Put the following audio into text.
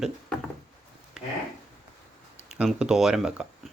നമുക്ക് തോരൻ വെക്കാം.